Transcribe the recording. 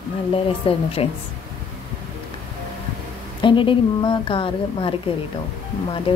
നല്ല രസമായിരുന്നു ഫ്രണ്ട്സ്. അതിന്റെ ഇടയിൽ ഉമ്മ കാറ് മാറി കയറി കേട്ടോ. ഉമ്മാന്റെ.